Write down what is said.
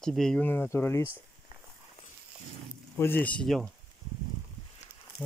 Тебе, юный натуралист. Вот здесь сидел.